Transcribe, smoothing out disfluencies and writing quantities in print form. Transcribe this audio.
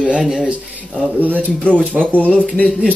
Aj ne vez, a onda ćemo provući ovako olovke, ništa.